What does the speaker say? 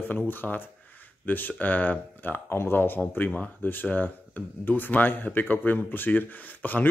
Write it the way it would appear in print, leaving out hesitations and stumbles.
Van hoe het gaat. Dus ja, al met al gewoon prima. Dus doe het voor mij, heb ik ook weer mijn plezier. We gaan nu.